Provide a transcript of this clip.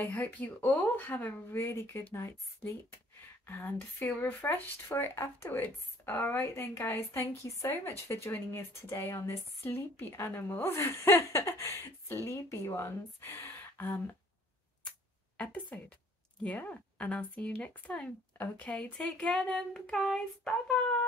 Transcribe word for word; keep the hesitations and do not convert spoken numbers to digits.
I hope you all have a really good night's sleep and feel refreshed for it afterwards. All right then, guys, thank you so much for joining us today on this Sleepy Animals, Sleepy Ones um, episode. Yeah, and I'll see you next time. Okay, take care then, guys. Bye-bye.